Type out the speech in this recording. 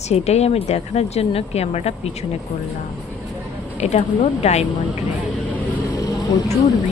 সেটাই আমি দেখানোর জন্য ক্যামেরাটা পিছনে করলাম। এটা হলো ডায়মন্ড ট্রেন, প্রচুর।